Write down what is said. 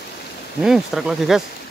Strike lagi guys.